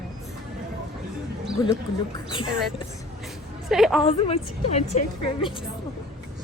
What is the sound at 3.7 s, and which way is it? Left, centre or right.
Speech, centre.